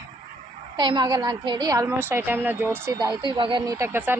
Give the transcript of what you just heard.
Time ಆಗಲ್ಲ ಅಂಥೇಳಿ almost ಐಟಮ್ನ ಜೋಡಿಸಿದ್ದಾಯಿತು. ಇವಾಗ ನೀಟಾಗಿ ಕಸ.